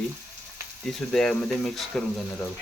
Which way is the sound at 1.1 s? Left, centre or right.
Centre.